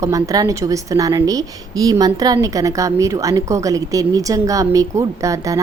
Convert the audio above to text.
మంత్రాన్ని చూపిస్తున్నానండి. ఈ మంత్రాన్ని కనుక మీరు అనుకోగలిగితే నిజంగా మీకు ధన.